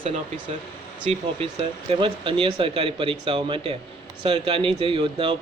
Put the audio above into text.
Officer, chief officer તેમજ અન્ય સરકારી પરીક્ષાઓ માટે સરકારની જે યોજનાઓ.